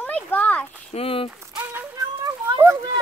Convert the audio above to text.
Oh my gosh. And there's no more water.